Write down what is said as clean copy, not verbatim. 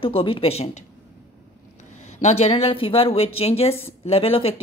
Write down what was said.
To COVID patient. Now general fever, weight changes, level of